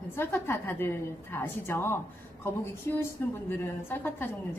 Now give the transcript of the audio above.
설카타 다들 다 아시죠? 거북이 키우시는 분들은 설카타 종류.